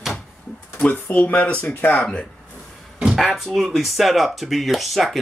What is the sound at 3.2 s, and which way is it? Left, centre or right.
Speech, centre.